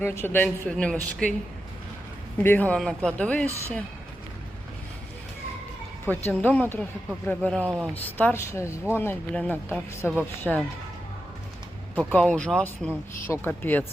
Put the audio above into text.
Коротше, день сьогодні важкий. Бігала на кладовище. Потім вдома трохи поприбирала. Старший дзвонить, блін, а так все вообще поки ужасно, що капець.